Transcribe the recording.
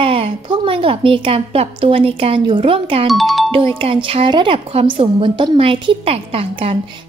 แต่พวกมันกลับมีการปรับตัวในการอยู่ร่วมกัน โดยการใช้ระดับความสูงบนต้นไม้ที่แตกต่างกัน